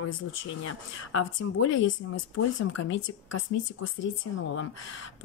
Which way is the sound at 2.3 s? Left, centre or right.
Left.